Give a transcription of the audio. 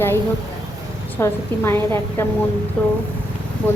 যাই হোক, সরস্বতী মায়ের একটা মন্ত্র।